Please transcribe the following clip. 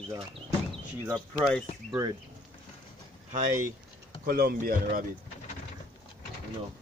She's a price bred high Colombian rabbit. You know.